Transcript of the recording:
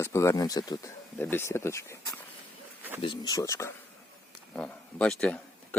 Зараз повернемося тут до бесідочки, без мішочка. О, бачите, така.